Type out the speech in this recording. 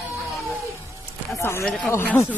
Assalomu alaykum.